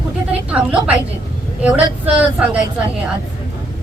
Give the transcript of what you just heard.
कुठेतरी थांबलो पाहिजे, एवढंच सांगायचं आहे आज.